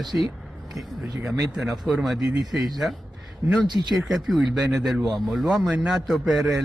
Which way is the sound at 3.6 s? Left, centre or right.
Right.